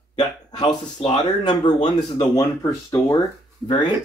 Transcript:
Got House of Slaughter, number 1. This is the one per store variant.